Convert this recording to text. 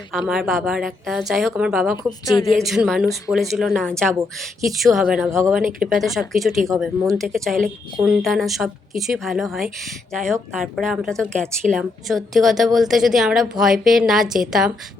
আমার বাবার একটা, যাই হোক, আমার বাবা খুব জেদি একজন মানুষ, বলেছিল না যাব, কিচ্ছু হবে না, ভগবানের কৃপাতে সব কিছু ঠিক হবে, মন থেকে চাইলে কোনটা না সব কিছুই ভালো হয়। যাই হোক, তারপরে আমরা তো গেছিলাম। সত্যি কথা বলতে যদি আমরা ভয় পেয়ে না যেতাম।